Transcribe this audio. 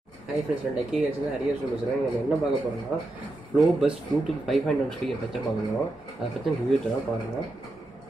Hi friends, நான் techie கேஸ்ல ஹரியரசன் பேசுகிறேன். நம்ம என்ன பார்க்க போகிறோம்னா, flow bus Bluetooth 5.1 speaker பற்றி பார்க்க போகிறோம். அதை பற்றி ரிவ்யூ தரேன், பாருங்கள்.